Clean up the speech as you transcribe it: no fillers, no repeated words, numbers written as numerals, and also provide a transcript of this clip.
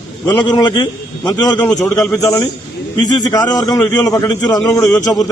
గొల్ల కురుమలకి మంత్రివర్గంలో చోటు కల్పించాలని, పీసీసీ కార్యవర్గంలో ఇటీవల ప్రకటించారు, అందులో కూడా వివక్షాపూరిత.